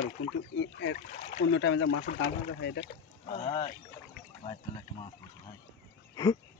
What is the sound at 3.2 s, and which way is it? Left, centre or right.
Speech, left.